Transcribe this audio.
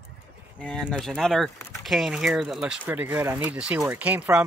And there's another cane here that looks pretty good. I need to see where it came from.